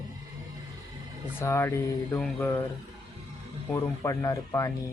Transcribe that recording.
झाडे, डोंगर, वरून पडणारे पाणी.